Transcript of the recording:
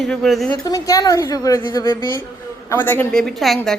হিসু করে দিয়েছে। তুমি কেন হিসু করে দিয়েছো বেবি? আমার দেখেন বেবি ঠ্যাং।